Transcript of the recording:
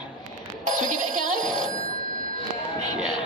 Should we give it a go? Yeah.